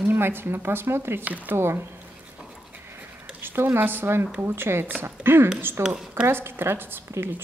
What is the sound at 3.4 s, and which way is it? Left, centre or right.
Speech, right.